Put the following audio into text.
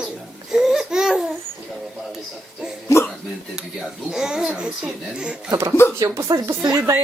Fragmenty wywiadu pokazały CNN. Dobra, się postać, bo sobie nie daje.